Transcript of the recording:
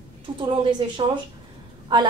Tout au long des échanges, à la